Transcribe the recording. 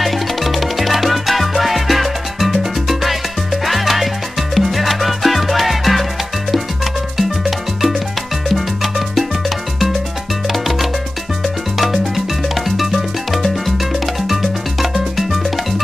Que la rumba es buena. Ay, caray, que la rumba es buena.